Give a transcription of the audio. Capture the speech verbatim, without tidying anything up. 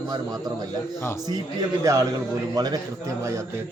മാത്രമല്ല, C P എമ്മിന്റെ ആളുകൾ പോലും വളരെ കൃത്യമായി അദ്ദേഹം.